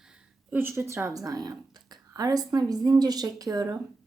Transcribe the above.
Üçlü trabzan yaptık. Arasına bir zincir çekiyorum.